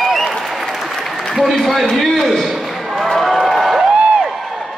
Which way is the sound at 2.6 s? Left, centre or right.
Centre.